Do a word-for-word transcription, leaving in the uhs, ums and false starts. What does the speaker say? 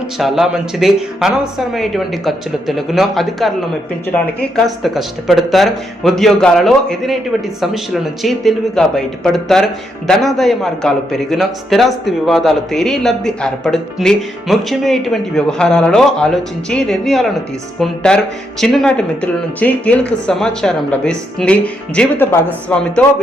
చాలా మంచిది. అనవసరమైనటువంటి ఖర్చులు తొలగును. అధికారులను మెప్పించడానికి కాస్త కష్టపడతారు. ఉద్యోగాలలో ఎదురైనటువంటి సమస్యల నుంచి తెలివిగా బయటపడతారు. ధనాదాయ మార్గాలు పెరిగిన స్థిరాస్తి వివాదాలు తీరి లబ్ధి ఏర్పడుతుంది. ముఖ్యమైనటువంటి వ్యవహారాలలో ఆలోచించి నిర్ణయాలను తీసుకుంటారు. చిన్ననాటి మిత్రుల నుంచి కీలక సమాచారం లభిస్తుంది. జీవిత భాగస్వామితో.